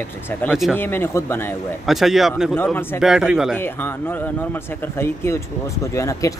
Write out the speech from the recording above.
Electric cycle, लेकिन ये मैंने खुद बनाया हुआ है। अच्छा, ये आपने नॉर्मल बैटरी वाला है? हाँ, नॉर्मल साइकिल खरीद के उसको जो है ना किट।